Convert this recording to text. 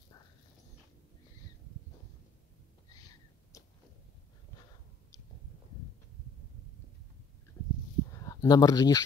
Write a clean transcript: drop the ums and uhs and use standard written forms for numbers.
На margine.